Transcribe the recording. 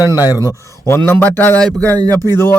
ഉണ്ടായിരുന്നു. ഒന്നും പറ്റാതായി കഴിഞ്ഞപ്പോൾ.